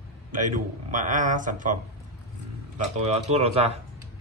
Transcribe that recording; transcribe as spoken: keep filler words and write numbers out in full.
Đầy đủ mã sản phẩm. Và tôi uh, tuốt nó ra.